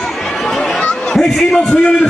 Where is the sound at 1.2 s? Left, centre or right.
Left.